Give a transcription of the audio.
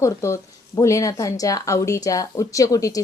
करतो. भोलेनाथांच्या आवडीच्या उच्च कोटीची.